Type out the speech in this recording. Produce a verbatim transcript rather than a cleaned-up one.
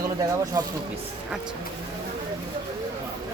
এগুলো দেখাবো সব টু পিস। আচ্ছা।